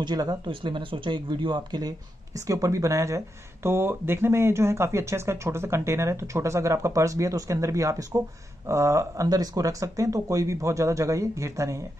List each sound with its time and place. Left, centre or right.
0.0 s speech: right
0.5 s speech: right